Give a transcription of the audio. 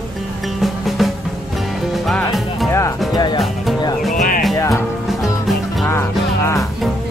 Pak, ya.